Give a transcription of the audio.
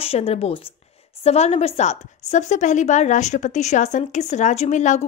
चंद्र बोस। सवाल नंबर 7, सबसे पहली बार राष्ट्रपति शासन किस राज्य में लागू